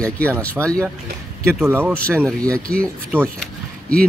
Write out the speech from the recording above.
Ενεργειακή ανασφάλεια και το λαό σε ενεργειακή φτώχεια.